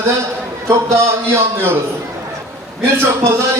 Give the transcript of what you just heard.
Çok daha iyi anlıyoruz. Birçok pazar